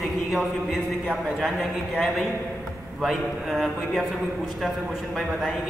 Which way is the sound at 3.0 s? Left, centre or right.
Centre.